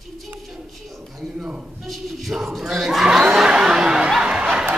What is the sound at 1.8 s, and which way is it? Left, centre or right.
Chuckle, centre.